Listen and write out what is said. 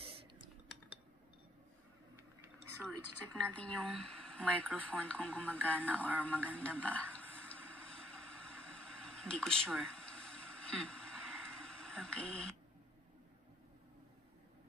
So, i-check natin yung microphone kung gumagana or maganda ba. Hindi ko sure. Okay.